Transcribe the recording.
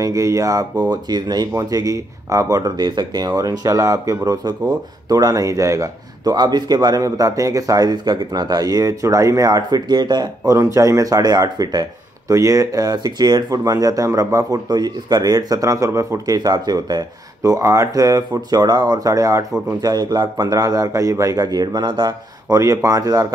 या आपको चीज़ नहीं पहुंचेगी, आप ऑर्डर दे सकते हैं और इंशाल्लाह आपके भरोसे को तोड़ा नहीं जाएगा। तो अब इसके बारे में बताते हैं कि साइज़ इसका कितना था। ये चौड़ाई में 8 फीट गेट है और ऊंचाई में 8.5 फीट है। तो ये 68 फुट बन जाता है मुरब्बा फुट। तो इसका रेट 1700 रुपये फुट के हिसाब से होता है। तो 8 फुट चौड़ा और 8.5 फुट ऊंचा 1,15,000 का ये भाई का गेट बना था। और ये 5,000 का।